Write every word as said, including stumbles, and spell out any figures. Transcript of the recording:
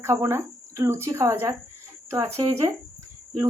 খাবো না, একটু লুচি খাওয়া যাক। তো আছে এই যে।